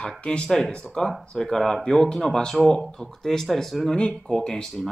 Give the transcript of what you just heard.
発見したりですとか、それから病気の場所を特定したりするのに貢献しています。